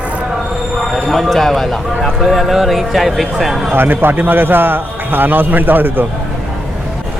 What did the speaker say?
हरमन चायवाला. आपल्या आल्यावर ही चाय फिक्स आहे. आणि पाठीमागे असा अनाउन्समेंट आवाज येतो.